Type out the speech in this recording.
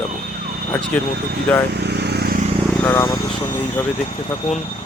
যাব। আজকের মতো বিদায়। আপনারা আমাদের সঙ্গে এইভাবে দেখতে থাকুন।